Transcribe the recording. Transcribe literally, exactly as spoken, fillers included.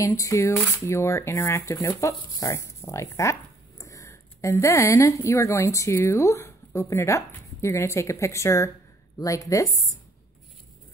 Into your interactive notebook, sorry, like that. And then you are going to open it up. You're gonna take a picture like this.